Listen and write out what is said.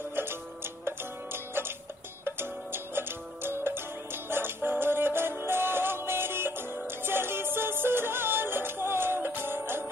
बन्नो रे बन्नो मेरी चली ससुराल को।